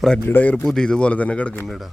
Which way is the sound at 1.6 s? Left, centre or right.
Centre.